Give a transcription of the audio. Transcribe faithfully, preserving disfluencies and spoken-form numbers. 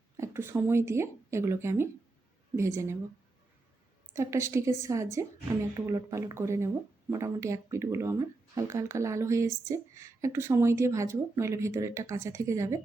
একটু সময় দিয়ে এগুলোকে আমি ভেজে নেব। তো একটা স্টিকের সাহায্যে আমি একটু উলট পালট করে নেব। মোটামুটি এক পিঠগুলো আমার হালকা হালকা লাল হয়ে এসছে। একটু সময় দিয়ে ভাজবো, নইলে ভেতরেরটা কাঁচা থেকে যাবে।